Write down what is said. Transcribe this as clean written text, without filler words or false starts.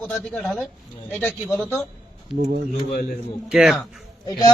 কোথা থেকে ঢালে? এটা কি বলতো? মোবাইলের মুখ। ক্যাপ। এটা।